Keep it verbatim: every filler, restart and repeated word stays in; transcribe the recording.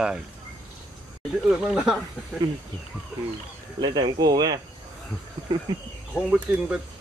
ที่อื่นบ้างนะ เล่นแต่ของกูไง คงไปกินไป